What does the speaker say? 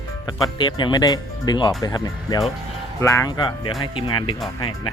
สกอตเทปยังไม่ได้ดึงออกเลยครับเนี่ยเดี๋ยวล้างก็เดี๋ยวให้ทีมงานดึงออกให้นะ